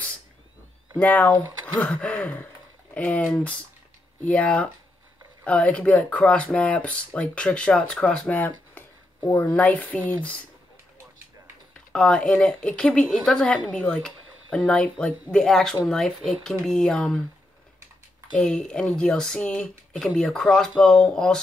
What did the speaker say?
Now. And yeah, it could be like cross maps, like Trickshots cross map, or knife feeds. And it could be, it doesn't have to be like a knife, like the actual knife. It can be any DLC. It can be a crossbow also.